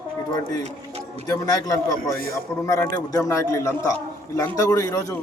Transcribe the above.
ఇటువంటి ఉద్యమ నాయకులు అంటూ అప్పుడు ఉన్నారంటే ఉద్యమ నాయకులు వీళ్ళంతా కూడా ఈరోజు.